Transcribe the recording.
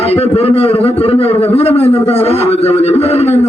பொறுமையா விடுங்க, பொறுமையா விடுங்க. வீரமணி இருக்காங்களா? வீரமணி.